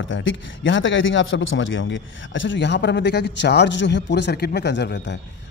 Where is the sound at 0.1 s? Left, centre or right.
Left.